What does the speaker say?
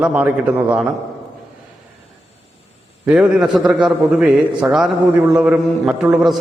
മാറിക്കിട്ടുന്നതാണ്. രേവതി നക്ഷത്രക്കാർ പൊതുവെ സഹാനുഭൂതിയുള്ളവരും മറ്റുള്ളവരെ